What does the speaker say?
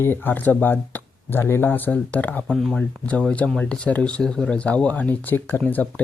अर्ज बाद झालेला असेल तर आपण जवळच्या मल्टी सर्व्हिसेसवर जावं आणि चेक करण्याचा प्रयत्न.